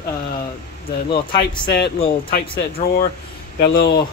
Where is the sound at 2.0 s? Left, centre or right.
Left.